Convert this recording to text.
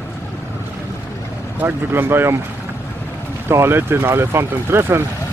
Tak wyglądają toalety na Elefantentreffen.